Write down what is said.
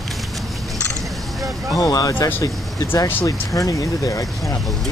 Oh wow, it's actually turning into there. I cannot believe.